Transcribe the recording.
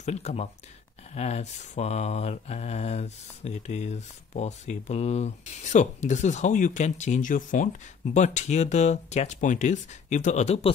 Will come up as far as it is possible. So this is how you can change your font. But here the catch point is, if the other person